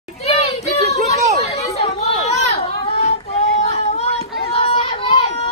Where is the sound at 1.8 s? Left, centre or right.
Left.